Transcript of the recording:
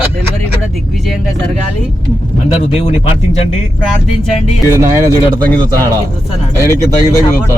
Delivery కూడా దిగ్విజయంగా జరగాలి. అందరూ దేవుని ప్రార్థించండి. ప్రార్థించండి. నాయన చూడు తగ్గి చూస్తున్నాడు, వెనక్కి తగ్గి తగ్గి చూస్తున్నాడు.